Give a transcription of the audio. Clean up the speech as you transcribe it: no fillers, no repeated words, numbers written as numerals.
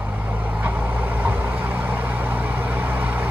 (no speech)